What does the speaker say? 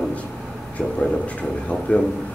Jump right up to try to help him.